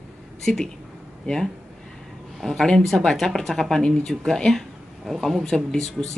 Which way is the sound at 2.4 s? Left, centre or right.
Centre.